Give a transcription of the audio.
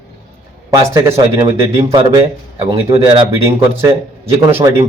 5 থেকে 6 দিনের মধ্যে ডিম পারবে এবং ইতিমধ্যে এরা ব্রিডিং করছে, যে কোনো সময় ডিম।